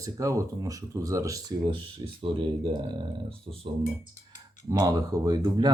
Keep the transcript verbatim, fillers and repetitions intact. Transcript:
Цікаво, тому що тут зараз ціла ж історія йде е, стосовно Малехова і Дубля.